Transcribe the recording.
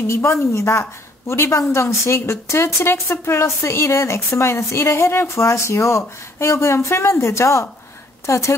2번입니다. 무리방정식 루트 7x 플러스 1은 x-1의 해를 구하시오. 이거 그냥 풀면 되죠? 자,